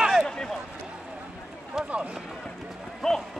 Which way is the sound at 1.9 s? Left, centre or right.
Right.